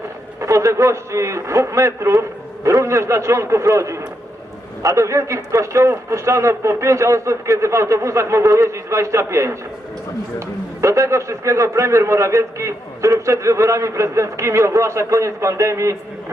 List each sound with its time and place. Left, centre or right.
0.3 s a man's voice: right
10.8 s a man's voice: right